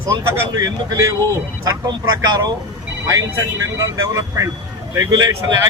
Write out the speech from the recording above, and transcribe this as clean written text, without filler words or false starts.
సొంత గనులు ఎందుకు లేవు? చట్టం ప్రకారం Mines and Mineral Development Regulation Act.